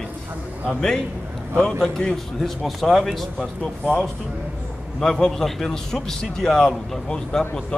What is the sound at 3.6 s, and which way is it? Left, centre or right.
Speech, left.